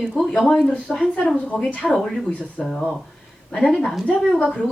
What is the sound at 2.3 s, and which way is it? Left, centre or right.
Speech, left.